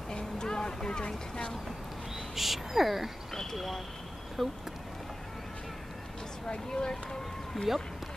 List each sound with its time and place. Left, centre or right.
0.1 s vehicle: left
2.3 s speech: centre
6.5 s speech: left
6.9 s a sound: centre